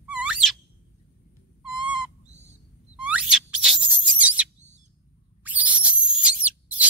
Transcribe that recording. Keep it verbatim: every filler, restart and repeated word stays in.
(no speech)